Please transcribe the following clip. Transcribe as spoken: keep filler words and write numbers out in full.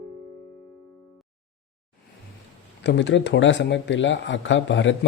તો મિત્રો, થોડા સમય પહેલાં આખા ભારતમાં.